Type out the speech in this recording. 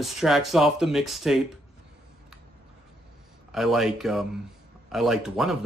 Tracks off the mixtape. I liked one of